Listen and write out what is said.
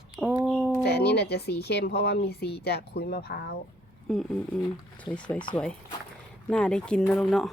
โอ้ แต่อันนี้น่ะจะสีเข้มเพราะว่ามีสีจากขุยมะพร้าว สวยสวยสวยน่าได้กินนะลูกเนาะ